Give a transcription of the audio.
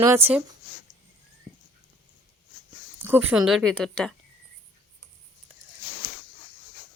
আছে, খুব সুন্দর ভেতরটা।